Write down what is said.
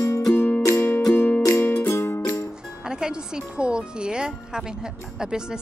And I came to see Paul here, having a business.